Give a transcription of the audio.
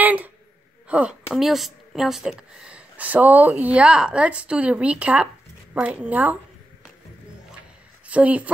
And a Meowstic. So yeah, let's do the recap right now. So the